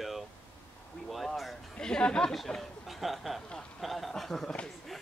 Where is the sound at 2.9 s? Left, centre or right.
Centre.